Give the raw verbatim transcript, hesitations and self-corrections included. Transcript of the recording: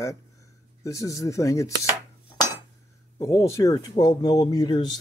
This is the thing. It's the holes here are twelve millimeters.